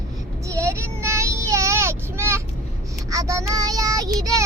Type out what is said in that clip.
Ciğerinden yekme Adana'ya gidelim.